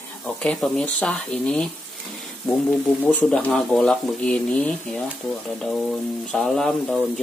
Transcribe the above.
Oke pemirsa, ini bumbu-bumbu sudah ngagolak begini ya. Tuh ada daun salam, daun.